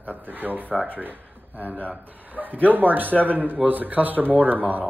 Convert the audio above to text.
At the Guild factory. And the Guild Mark 7 was the custom order model.